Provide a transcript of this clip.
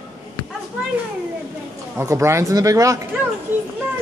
I'm in the big rock. Uncle Brian's in the big rock? No, he's not.